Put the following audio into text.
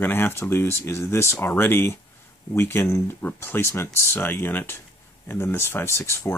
Going to have to lose is this already weakened replacement unit, and then this 564.